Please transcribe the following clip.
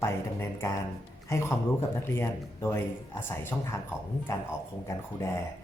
ไปดำเนินการให้ความรู้กับนักเรียน โดยอาศัยช่องทางของการออกโครงการครูแด